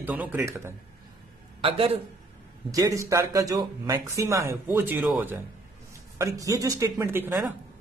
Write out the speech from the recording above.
दोनों greater than. अगर Z star का जो मैक्सिमा है वो जीरो हो जाए, और ये जो स्टेटमेंट दिख रहा है ना।